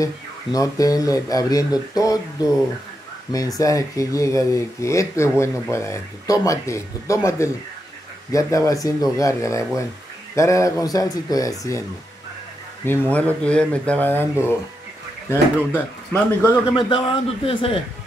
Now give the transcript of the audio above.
No estén abriendo todo mensaje que llega de que esto es bueno para esto, tómate esto, tómate. Ya estaba haciendo gárgara, bueno, gárgara con sal sí estoy haciendo. Mi mujer el otro día me estaba dando, ya me preguntaba, mami, ¿cuál es lo que me estaba dando usted?